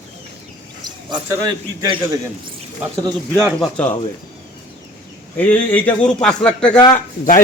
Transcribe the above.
বাচ্চাটা এই পিঠটা এটা দেখেন, বাচ্চাটা তো বিরাট বাচ্চা হবে। এইটা গরু 5 লাখ টাকা গায়ে।